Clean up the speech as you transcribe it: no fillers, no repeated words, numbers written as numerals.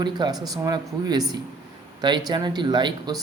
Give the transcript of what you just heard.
পরীক্ষা আসার সম্ভাবনা খুবই বেশি, তাই চ্যানেলটি লাইক ও।